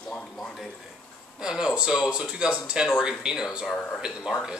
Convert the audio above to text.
Long, long day today. No. So 2010 Oregon Pinots are hitting the market.